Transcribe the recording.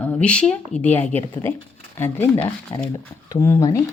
ವಿಷಯ ಇದೇ ಆಗಿರ್ತದೆ. ಆದ್ದರಿಂದ ಹರಳು ತುಂಬಾ.